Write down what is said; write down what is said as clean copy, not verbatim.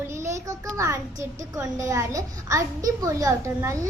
സ്കൂളിലേക്കൊക്കെ വാങ്ങിച്ചിട്ട് കൊണ്ടുപോയാൽ അടിപൊളിയാവട്ടോ. നല്ല.